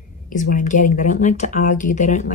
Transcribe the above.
is what I'm getting. They don't like to argue. They don't